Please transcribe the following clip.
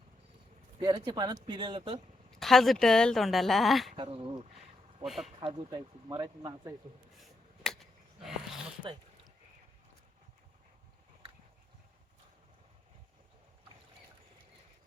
पेराच्या पाण्यात पिलेलं तर खाज उठल तोंडाला. कारण हो, पोटात खाज उठायची, मरायची नाचायचो. मस्त आहे.